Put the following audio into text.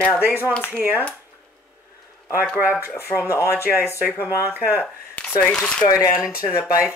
Now these ones here, I grabbed from the IGA supermarket. So you just go down into the